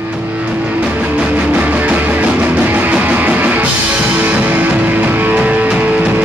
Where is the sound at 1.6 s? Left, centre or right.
Right.